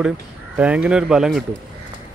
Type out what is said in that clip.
ടാങ്കിനൊരു ബലം കിട്ടും.